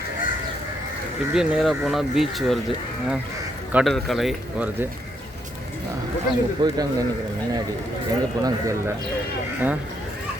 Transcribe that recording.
இப்படியே நேராக போனால் பீச் வருது, கடற்கரை வருது. அவங்க போயிட்டாங்கன்னு நினைக்கிறேன் முன்னாடி. எங்கே போனாங்க தெரியல.